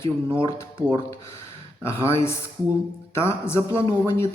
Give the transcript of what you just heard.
Нортпорт Гай Скул та заплановані.